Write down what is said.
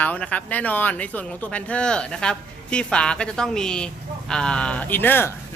นะครับ แน่นอนในส่วนของตัว Panther นะครับ ที่ฝาก็จะต้องมี inner.